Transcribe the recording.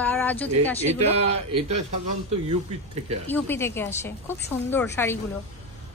রাজ্য থেকে আসে? এটা সাধারণত ইউপি থেকে আসে। ইউপি থেকে আসে। খুব সুন্দর শাড়িগুলো।